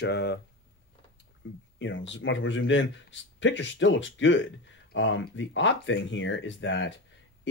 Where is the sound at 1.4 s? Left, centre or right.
Left.